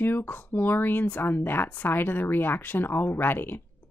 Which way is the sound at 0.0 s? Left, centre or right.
Left.